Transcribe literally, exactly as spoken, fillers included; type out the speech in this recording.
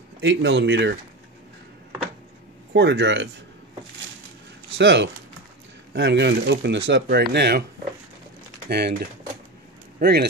eight millimeter quarter drive. So I'm going to open this up right now, and we're gonna